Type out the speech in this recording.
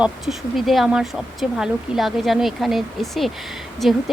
সবচেয়ে সুবিধে আমার সবচেয়ে ভালো কী লাগে জানো এখানে এসে, যেহেতু।